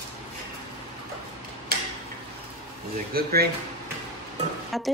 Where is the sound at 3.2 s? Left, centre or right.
Right.